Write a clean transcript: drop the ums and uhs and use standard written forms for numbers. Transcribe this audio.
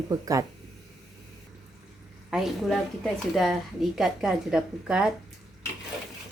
Pekat. Air gula kita sudah diikatkan, sudah pekat.